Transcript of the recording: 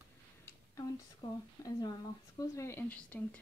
I went to school as normal. School's very interesting.